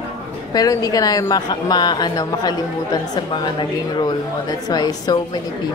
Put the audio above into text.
Pero hindi ka namin makalimutan sa mga naging role mo. That's why so many people